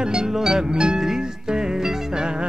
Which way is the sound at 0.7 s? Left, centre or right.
Right.